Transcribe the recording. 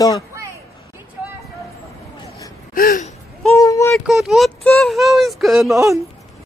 Oh my god, what the hell is going on?